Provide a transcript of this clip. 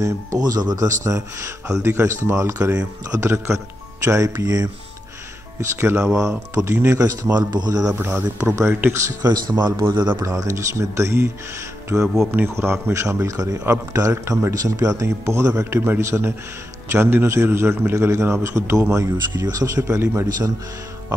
बहुत ज़बरदस्त हैं। हल्दी का इस्तेमाल करें, अदरक का चाय पिएँ, इसके अलावा पुदीने का इस्तेमाल बहुत ज़्यादा बढ़ा दें, प्रोबायोटिक्स का इस्तेमाल बहुत ज़्यादा बढ़ा दें, जिसमें दही जो है वो अपनी खुराक में शामिल करें। अब डायरेक्ट हम मेडिसिन पे आते हैं। ये बहुत इफ़ेक्टिव मेडिसिन है, चंद दिनों से रिज़ल्ट मिलेगा, लेकिन आप इसको 2 माह यूज़ कीजिएगा। सबसे पहली मेडिसिन।